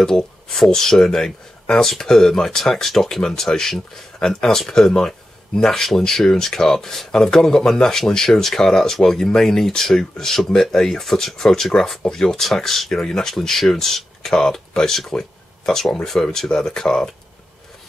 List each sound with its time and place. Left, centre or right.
0.0 s speech: centre